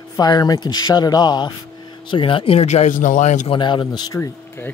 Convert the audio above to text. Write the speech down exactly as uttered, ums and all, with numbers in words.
Firemen can shut it off so you're not energizing the lines going out in the street. Okay.